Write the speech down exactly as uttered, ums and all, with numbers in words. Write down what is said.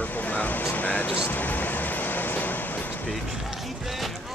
Purple Mountains Majesty. Pikes Peak.